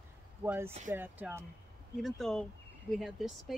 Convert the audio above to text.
Was that even though we had this space.